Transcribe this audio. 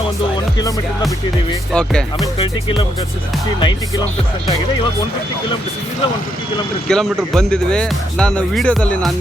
ಒಂದು 1 ಕಿಲೋಮೀಟರ್ ಬಿಟ್ಟಿದ್ದೀವಿ. ಆಮೇಲೆ 30 kilometres, 60, 90 kilometres ತನಕ ಆಗಿದೆ. ಇವಾಗ 150 ಕಿಲೋಮೀಟರ್ಸ್, ಇಲ್ಲಿಂದ 150 ಕಿಲೋಮೀಟರ್. ಕಿಲೋಮೀಟ್ರ್ ಬಂದಿದ್ವಿ. ನಾನು ವಿಡಿಯೋದಲ್ಲಿ ನಾನು.